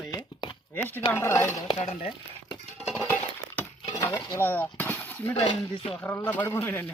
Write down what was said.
వేస్ట్గా ఉంటారు రాయిలు చూడండి. ఇలా సిమెంట్ రాయిని తీసి ఒకరల్లా పడిపోయినండి.